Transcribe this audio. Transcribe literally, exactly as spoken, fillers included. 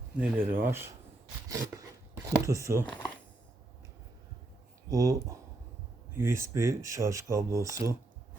Neleri var? Kutusu. Bu U S B şarj kablosu.